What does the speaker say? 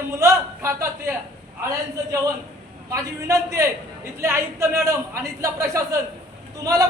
मुलं खातात ते आळ्यांचं जेवण. माझी विनंती आहे इथले आयुक्त मॅडम आणि इथलं प्रशासन, तुम्हाला.